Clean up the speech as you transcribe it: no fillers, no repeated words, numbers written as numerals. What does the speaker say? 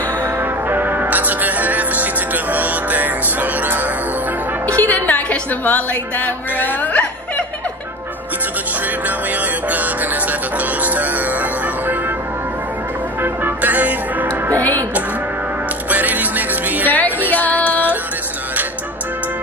I took a half and she took the whole thing. Slow down. He did not catch the ball like that, bro. We took a trip, now we on your block and it's like a ghost town. Baby. Baby. Where did these niggas be at? Durkio.